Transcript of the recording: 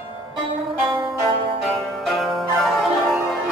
(no speech)